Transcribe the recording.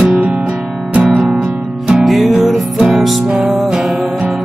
Beautiful smile.